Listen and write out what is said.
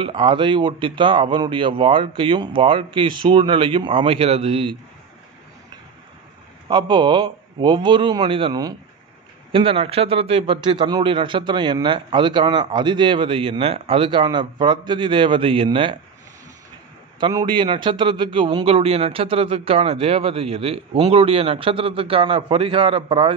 அதை ஒட்டித்தான் அவனுடைய வாழ்க்கையும் வாழ்க்கை சூழ்நிலையும் அமைகிறது. அப்போது ஒவ்வொரு மனிதனும் இந்த நட்சத்திரத்தை பற்றி, தன்னுடைய நட்சத்திரம் என்ன, அதுக்கான அதிதேவதை என்ன, அதுக்கான பிரத்யதி தேவதை என்ன, தன்னுடைய நட்சத்திரத்துக்கு உங்களுடைய நட்சத்திரத்துக்கான தேவதை எது, உங்களுடைய நட்சத்திரத்துக்கான பரிகார